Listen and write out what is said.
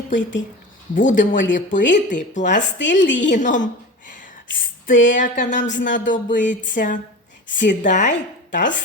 Ліпити. Будемо ліпити пластиліном. Стека нам знадобиться. Сідай та